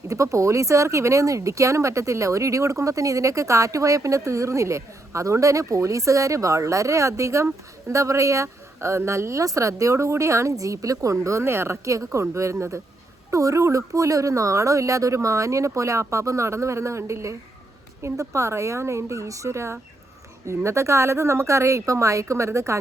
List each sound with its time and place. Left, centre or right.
0.1 s speech: right